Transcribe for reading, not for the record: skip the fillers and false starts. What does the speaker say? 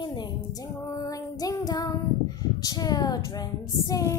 Ding ding ding dong, children sing.